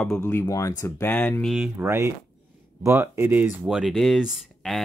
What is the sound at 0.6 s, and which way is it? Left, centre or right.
Speech, left.